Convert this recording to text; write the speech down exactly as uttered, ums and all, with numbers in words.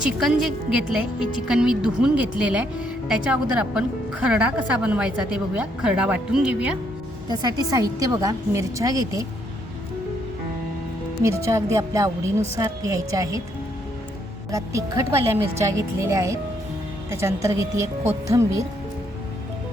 Chicken जे घेतलं आहे, हे चिकन मी धुवून घेतलेलं आहे. त्याच्या अगोदर आपण खरडा कसा बनवायचा ते बघूया. खरडा वाटून घेऊया. त्यासाठी साहित्य बघा, मिरच्या घेते. मिरच्या अगदी आपल्या आवडीनुसार घ्यायच्या आहेत. बघा, तिखटवाल्या मिरच्या घेतलेल्या आहेत. त्याच्यानंतर घेते एक कोथिंबीर.